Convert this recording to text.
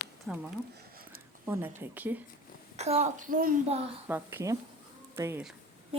Tamam. O ne peki? Kaplumbağa. Bakayım. Değil.